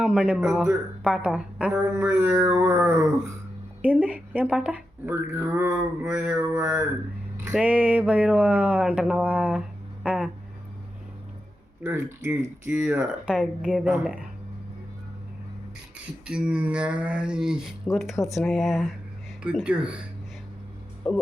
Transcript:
మణిమ్మ పాట. ఏంది, ఏం పాట? రే భైరవ అంటున్నావా? తగ్గేదేలే. గుర్తుకొచ్చినాయా?